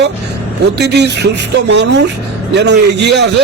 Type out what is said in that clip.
প্রতিটি সুস্থ মানুষ যেন এগিয়ে আসে।